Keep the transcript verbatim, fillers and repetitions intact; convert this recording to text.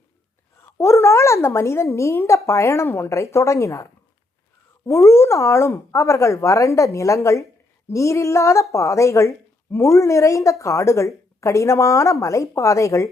ஒரு நாள் அந்த மனிதன் நீண்ட பயணம் ஒன்றை தொடங்கினார். முழு நாளும் அவர்கள் வறண்ட நிலங்கள், நீரில்லாத பாதைகள், முள் நிறைந்த காடுகள், கடினமான மலைப்பாதைகள்.